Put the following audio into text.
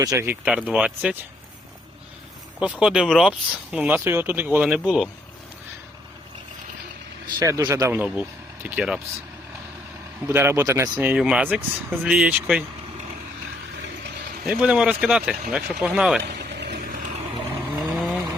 Гектар 20. Посходив рапс, ну, у нас його тут ніколи не було. Ще дуже давно був тільки рапс. Буде працювати насіння Юмазикс з лієчкою. І будемо розкидати, так що погнали.